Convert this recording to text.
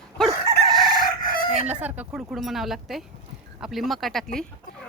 खुड यांना सारखं खुडखुड म्हणावं लागतंय. आपली मका टाकली.